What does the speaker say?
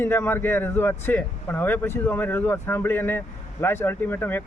માર્ગે રજૂઆત છે, પણ હવે પછી જો અમારી રજૂઆત સાંભળી અને લાસ્ટ અલ્ટિમેટમ એક.